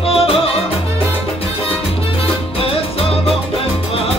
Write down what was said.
Oro, esa no me.